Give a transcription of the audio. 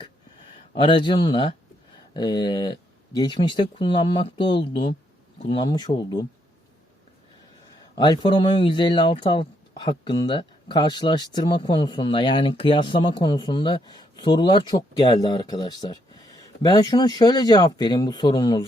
Aracımla geçmişte kullanmış olduğum Alfa Romeo 156 hakkında karşılaştırma konusunda, yani kıyaslama konusunda sorular çok geldi arkadaşlar. Ben şuna şöyle cevap vereyim bu sorunuza.